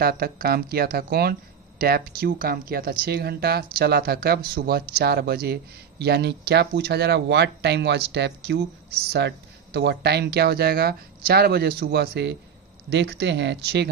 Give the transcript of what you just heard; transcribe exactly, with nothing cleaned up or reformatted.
तक काम किया था। कौन? टैप क्यू काम किया था छः घंटा। चला था कब? सुबह चार बजे। यानी क्या पूछा जा रहा है, what time was tap Q shut, तो वह टाइम क्या हो जाएगा, चार बजे सुबह से देखते हैं छः।